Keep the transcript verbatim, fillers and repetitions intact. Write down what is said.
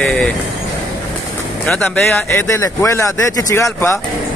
Eh, Jonathan Vega es de la escuela de Chichigalpa.